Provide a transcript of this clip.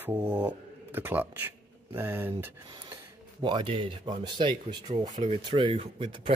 For the clutch. And what I did by mistake was draw fluid through with the